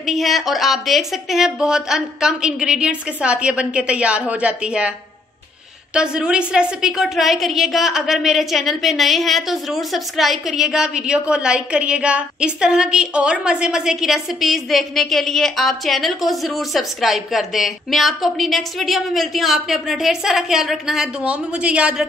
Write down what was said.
है और आप देख सकते हैं बहुत कम इंग्रेडिएंट्स के साथ ये बनके तैयार हो जाती है। तो ज़रूर इस रेसिपी को ट्राई करिएगा। अगर मेरे चैनल पे नए हैं तो ज़रूर सब्सक्राइब करिएगा, वीडियो को लाइक करिएगा। इस तरह की और मज़े मज़े की रेसिपीज़ देखने के लिए आप चैनल को ज़रूर सब्सक्राइब कर दें। मैं आपको अपनी नेक्स्ट वीडियो में मिलती हूँ। आपने अपना ढेर सारा ख्याल रखना है, दुआओं में मुझे याद रखना।